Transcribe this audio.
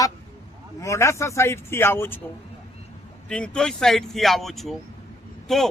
આપ મોડાસા સાઈડથી આવો છો, ટીંટોઈ સાઈડથી આવો છો તો.